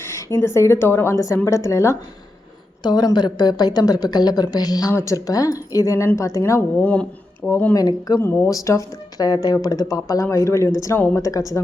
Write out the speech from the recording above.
இந்த சைடு அந்த செம்படத்துலலாம் துவரம்பருப்பு, பைத்தம்பருப்பு, கடலப்பருப்பு எல்லாம் வச்சுருப்பேன். இது என்னென்னு பார்த்தீங்கன்னா ஓமம். ஓமம் எனக்கு மோஸ்ட் ஆஃப் தேவைப்படுது. பாப்பாலாம் வயிறு வலி வந்துச்சுன்னா ஓமத்தை காய்ச்சி தான்.